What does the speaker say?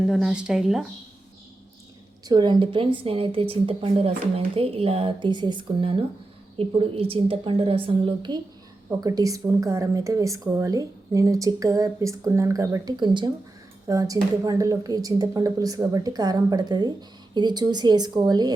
నా స్టైల్లో. చూడండి ఫ్రెండ్స్, నేనైతే చింతపండు రసం అయితే ఇలా తీసేసుకున్నాను. ఇప్పుడు ఈ చింతపండు రసంలోకి 1 టీ స్పూన్ కారం అయితే వేసుకోవాలి. నేను చిక్కగా పిసుకున్నాను కాబట్టి కొంచెం చింతపండులోకి చింతపండు పులుసు కాబట్టి కారం పడుతుంది. ఇది చూసి వేసుకోవాలి.